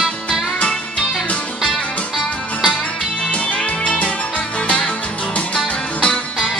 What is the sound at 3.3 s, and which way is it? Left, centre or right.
Music, left.